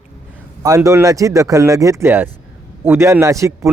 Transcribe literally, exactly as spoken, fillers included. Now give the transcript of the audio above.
आंदोलनाची दखल न घेतल्यास उद्या नाशिक पुणे.